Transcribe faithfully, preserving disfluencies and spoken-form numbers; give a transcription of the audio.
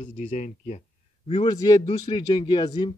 Design किया। Viewers, ये दूसरी जंग अजीम।